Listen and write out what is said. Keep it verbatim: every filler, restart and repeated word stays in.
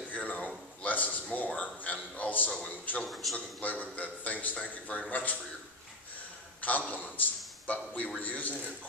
You know, less is more, and also, and children shouldn't play with dead things. Thank you very much for your compliments. But we were using a